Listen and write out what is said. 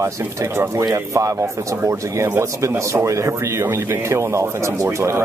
In particular, I think you had 5 offensive boards again. What's been the story there for you? I mean, you've been killing the offensive boards lately.